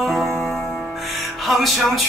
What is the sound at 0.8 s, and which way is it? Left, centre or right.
Music, centre.